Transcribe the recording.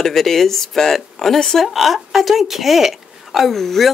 Of it is, but honestly, I don't care. I really